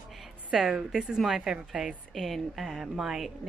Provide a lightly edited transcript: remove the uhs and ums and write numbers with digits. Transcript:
So this is my favourite place in my